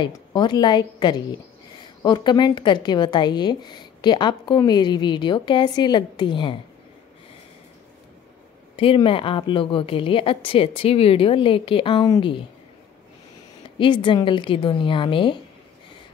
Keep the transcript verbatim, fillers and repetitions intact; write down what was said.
और लाइक करिए और कमेंट करके बताइए कि आपको मेरी वीडियो कैसी लगती हैं। फिर मैं आप लोगों के लिए अच्छी अच्छी वीडियो लेके आऊँगी। इस जंगल की दुनिया में।